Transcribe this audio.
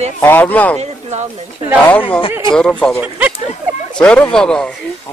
Արման, Արման, ձեռը վարա։ Ձեռը վարա։